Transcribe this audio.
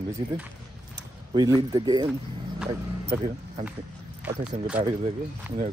हामीले जित्यो। We lead the game like कति हामीले 28 रनको टार्गेट दिएको उनीहरू।